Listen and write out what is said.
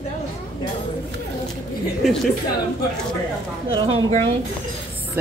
Little homegrown.